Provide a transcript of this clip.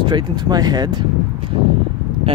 Straight into my head.